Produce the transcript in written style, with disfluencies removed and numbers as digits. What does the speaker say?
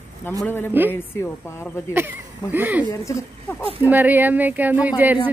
നമ്മള് വല്ല മേഴ്സിയോ പാർവതിയോ വിചാരിച്ചിട്ട് മറിയാമ്മയൊക്കെ വിചാരിച്ചിട്ട്.